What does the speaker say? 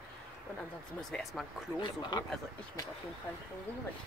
Und ansonsten müssen wir erstmal ein Klo suchen. Also ich muss auf jeden Fall ein Klo suchen, weil ich